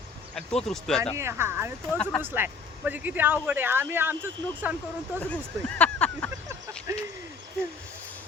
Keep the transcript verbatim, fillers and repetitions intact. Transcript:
आणि तोच रुसतोय आता. आणि हा, आणि तोच रुसलाय. म्हणजे किती अवघड आहे. आम्ही आमचंच नुकसान करून तोच रुसतोय.